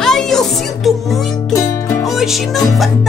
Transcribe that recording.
Ai, eu sinto muito, hoje não vai dar.